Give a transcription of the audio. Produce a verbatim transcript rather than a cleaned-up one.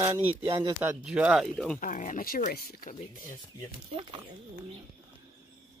Underneath and just a draw it down. Alright, make sure rest a little bit. Yes, yeah. Okay,